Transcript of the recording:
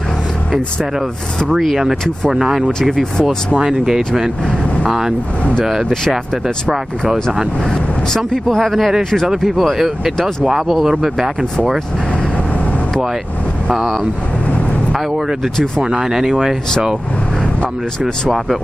instead of 3 on the 249, which will give you full spline engagement on the shaft that that sprocket goes on. Some people haven't had issues. Other people, it does wobble a little bit back and forth, but I ordered the 249 anyway, so I'm just going to swap it.